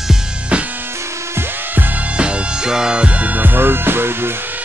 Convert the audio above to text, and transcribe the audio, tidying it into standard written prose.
Southside finna hurt, baby.